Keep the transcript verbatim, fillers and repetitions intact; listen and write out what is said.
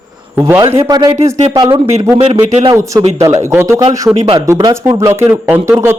World hepatitis day পালন বীরভূমের মেটেলা উচ্চ বিদ্যালয়। গতকাল শনিবার দুবরাজপুর ব্লকের অন্তর্গত।